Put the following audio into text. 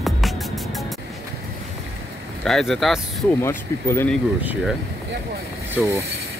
Guys, there are so much people in the grocery, eh? Yeah, boy. So